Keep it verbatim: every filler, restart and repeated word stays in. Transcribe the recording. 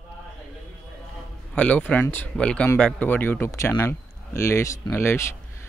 Hello friends, welcome back to our YouTube channel Lesh Nilesh.